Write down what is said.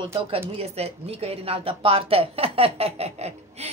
Tău, că nu este nicăieri în altă parte.